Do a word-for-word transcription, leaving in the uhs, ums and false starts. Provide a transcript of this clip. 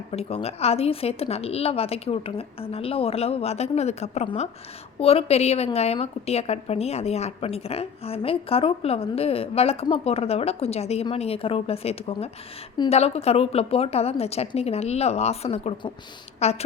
பண்ணிக்கோங்க. அதையும் சேர்த்து நல்லா வதக்கி விட்ருங்க. அது நல்லா ஓரளவு வதங்கினதுக்கப்புறமா ஒரு பெரிய வெங்காயமாக குட்டியாக கட் பண்ணி அதையும் ஆட் பண்ணிக்கிறேன். அதுமாதிரி கருவேப்பிலை வந்து வழக்கமாக போடுறத விட கொஞ்சம் அதிகமாக நீங்கள் கருவேப்பிலை சேர்த்துக்கோங்க. இந்த அளவுக்கு கருவேப்பிலை போட்டால் தான் அந்த சட்னிக்கு நல்லா வாசனை கொடுக்கும். ஆக்சுவலி.